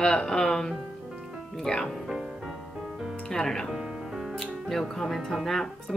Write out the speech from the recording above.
But yeah, I don't know. No comments on that. So I'm